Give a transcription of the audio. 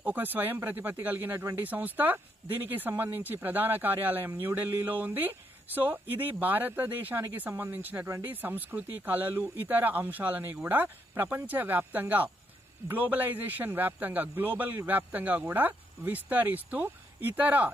ఒక స్వయం ప్రతిపత్తి కలిగినటువంటి సంస్థ. దీనికి సంబంధించి ప్రధాన కార్యాలయం న్యూఢిల్లీలో ఉంది. సో ఇది భారతదేశానికి సంబంధించినటువంటి సంస్కృతి, కళలు, ఇతర అంశాలని కూడా ప్రపంచవ్యాప్తంగా, గ్లోబలైజేషన్ వ్యాప్తంగా, గ్లోబల్ వ్యాప్తంగా కూడా విస్తరిస్తూ ఇతర